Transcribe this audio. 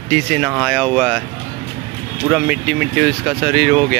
मिट्टी से नहाया हुआ है, पूरा मिट्टी मिट्टी उसका शरीर हो गया।